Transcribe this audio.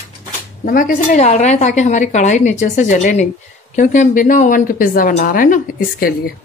नमक इसलिए डाल रहे हैं ताकि हमारी कढ़ाई नीचे से जले नहीं, क्योंकि हम बिना ओवन के पिज़्ज़ा बना रहे हैं ना, इसके लिए।